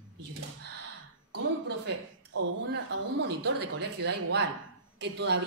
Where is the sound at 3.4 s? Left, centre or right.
Right.